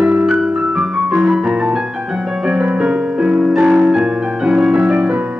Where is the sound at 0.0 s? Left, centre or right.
Right.